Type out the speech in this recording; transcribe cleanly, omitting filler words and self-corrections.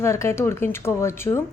వరకు అయితే ఉడికించుకోవచ్చు.